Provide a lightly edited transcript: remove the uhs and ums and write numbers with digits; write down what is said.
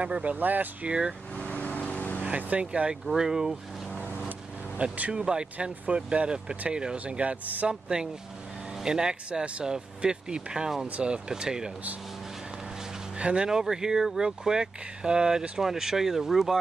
But last year, I think I grew a 2 by 10 foot bed of potatoes and got something in excess of 50 pounds of potatoes. And then over here, real quick, I just wanted to show you the rhubarb.